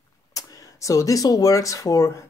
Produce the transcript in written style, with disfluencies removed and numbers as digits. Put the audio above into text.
So this all works for